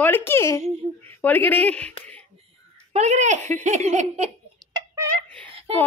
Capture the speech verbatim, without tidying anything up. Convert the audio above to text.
പൊളിക്ക്, പൊളിക്കടി, പൊളിക്കടി.